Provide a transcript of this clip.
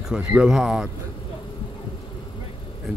Because real hard. And